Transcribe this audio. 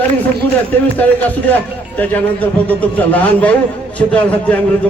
तारीख संपू द्या, 23 तारीख असू द्या, त्याच्यानंतर फक्त तुमचा लहान भाऊ सिद्धार्थ हत्ती आम्ही.